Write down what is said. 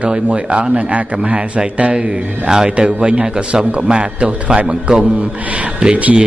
101អង្គនិងអាគមហេសីទៅឲ្យទៅវិញហើយក៏សូមកម្មាទោសថ្វាយបង្គំព្រះជា។